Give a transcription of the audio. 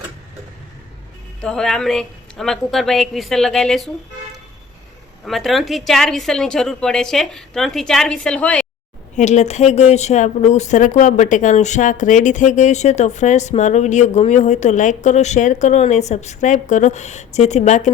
તો હવે આપણે આમાં કુકરમાં એક વિસલ લગાવી લેશું. આમાં 3થી 4 વિસલની જરૂર પડે છે. 3થી 4 વિસલ હોય એટલે થઈ ગયું છે આપણું સરગવા બટેકાનું શાક રેડી થઈ ગયું છે. તો ફ્રેન્ડ્સ, મારો વિડીયો ગમ્યો હોય તો લાઇક કરો, શેર કરો અને સબસ્ક્રાઈબ કરો, જેથી બાકી.